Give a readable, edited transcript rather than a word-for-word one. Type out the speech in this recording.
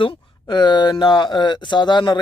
സാധാരണ.